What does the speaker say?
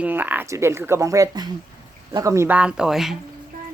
จุดเด่นคือกระบองเพชร แล้วก็มีบ้านตวย